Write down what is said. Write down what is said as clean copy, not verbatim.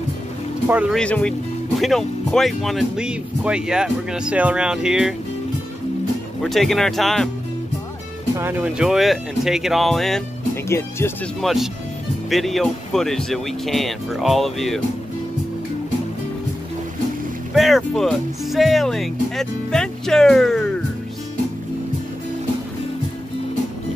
It's part of the reason we don't quite want to leave quite yet. We're gonna sail around here. We're taking our time, trying to enjoy it and take it all in and get just as much video footage that we can for all of you. Barefoot Sailing Adventures!